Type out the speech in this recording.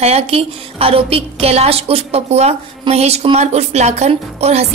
कि आरोपी कैलाश उर्फ पपुआ, महेश कुमार उर्फ लाखन और।